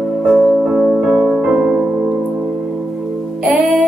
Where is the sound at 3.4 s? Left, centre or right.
Right.